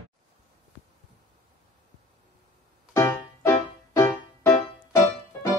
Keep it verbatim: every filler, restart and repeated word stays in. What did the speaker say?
(no speech)